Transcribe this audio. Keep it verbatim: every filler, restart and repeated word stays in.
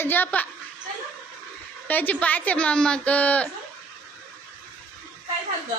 झोपा. कशी पाहते मम्मा क. काय झालं?